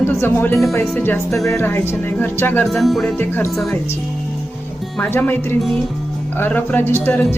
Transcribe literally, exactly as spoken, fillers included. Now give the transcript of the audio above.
परंतु जमवलेले पैसे जास्त वेळ राहायचे नाही, घरच्या गरजांपुढे ते खर्च व्हायचे. माझ्या मैत्रिणी रफ रजिस्टर.